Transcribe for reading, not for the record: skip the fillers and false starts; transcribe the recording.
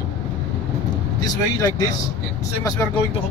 This way, like this. Okay. Same as we are going to.